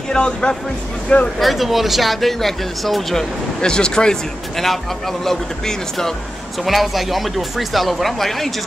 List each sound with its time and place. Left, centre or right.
0.1 s speech: centre
1.4 s speech: centre
4.6 s a man's voice: centre